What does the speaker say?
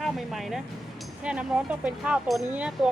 ข้าวใหม่ๆนะแช่น้ำร้อนต้องเป็นข้าวตัวนี้นะตัว